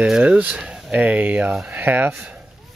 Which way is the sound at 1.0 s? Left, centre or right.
Right.